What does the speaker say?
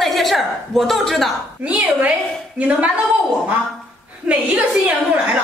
那些事儿我都知道，你以为你能瞒得过我吗？每一个新员工来了。